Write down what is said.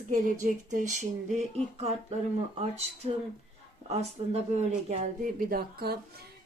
Gelecekte şimdi ilk kartlarımı açtım. Aslında böyle geldi. Bir dakika.